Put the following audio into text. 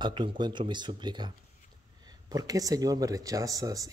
A tu encuentro mi súplica. ¿Por qué, Señor, me rechazas?